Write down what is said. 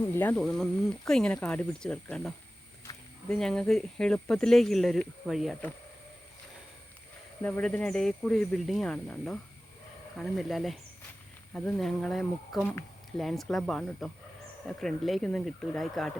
ഇല്ലാന്ന് തോന്നുന്നു. ഒക്കെ ഇങ്ങനെ കാട് പിടിച്ച് കിടക്കണ്ടോ. ഇത് ഞങ്ങൾക്ക് എളുപ്പത്തിലേക്കുള്ളൊരു വഴിയാട്ടോ. ഇതവിടെ ഇതിനിടയിൽ കൂടി ഒരു ബിൽഡിങ് കാണുന്നുണ്ടോ? കാണുന്നില്ല അല്ലേ? അത് ഞങ്ങളെ മുക്കം ലയൺസ് ക്ലബ്ബാണ് കേട്ടോ. ഫ്രണ്ടിലേക്കൊന്നും കിട്ടൂല ഈ കാട്ടിൽ.